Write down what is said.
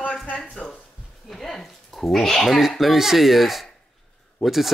Colored pencils. He did. Cool. Let me see is. What's it say?